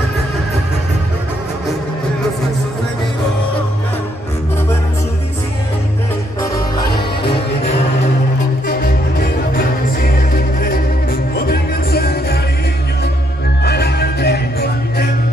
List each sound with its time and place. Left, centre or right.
8.6 s music: left
13.7 s music: left